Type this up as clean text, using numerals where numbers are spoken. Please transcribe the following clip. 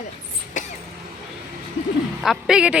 ಅಪ್ಪೆಗೆ.